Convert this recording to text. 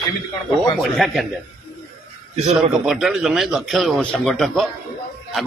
ଓ ବଢିଆ କ୍ୟାଣ୍ଡିଡେଟ୍ କିଶୋର ପଟେଲ, ଜଣେ ଦକ୍ଷ ସଂଗଠକ।